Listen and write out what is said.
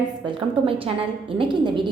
Welcome to my channel. இன்றைக்கி இந்த video.